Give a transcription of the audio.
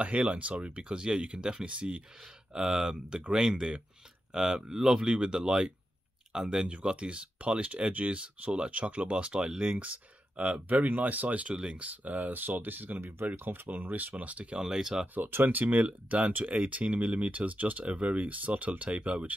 Hairline, sorry, because yeah, you can definitely see the grain there. Lovely with the light. And then you've got these polished edges, sort of like chocolate bar style links. Very nice size to the links. So this is going to be very comfortable on wrist when I stick it on later. So 20 mil down to 18 millimeters, just a very subtle taper, which